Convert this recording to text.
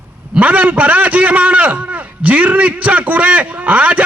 മതം പരാജയമാണ്. ജീർണിച്ച കുറെ.